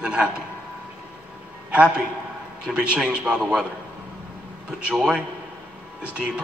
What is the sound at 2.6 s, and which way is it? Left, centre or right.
Speech, centre.